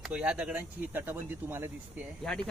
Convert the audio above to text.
So या दगडांची ही तटबंदी तुम्हाला दिसते. या ठिकाणी.